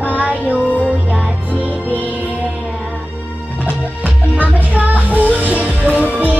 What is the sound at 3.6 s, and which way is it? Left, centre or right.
Music, right.